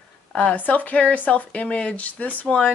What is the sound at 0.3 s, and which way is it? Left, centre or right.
Speech, left.